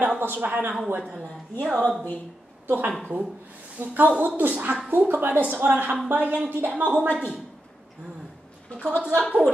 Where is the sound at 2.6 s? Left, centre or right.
Right.